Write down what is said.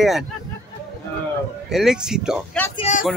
Vean. El éxito. Gracias. Con